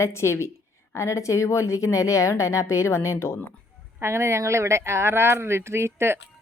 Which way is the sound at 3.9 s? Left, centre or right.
Right.